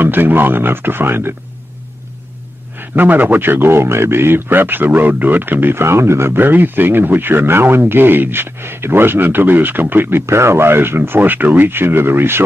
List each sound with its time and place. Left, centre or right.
0.0 s speech: right
2.8 s speech: right